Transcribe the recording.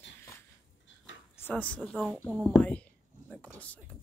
Să dau unul mai de gros.